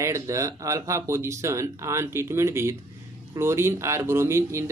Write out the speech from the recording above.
At the alpha position on treatment with chlorine or bromine in.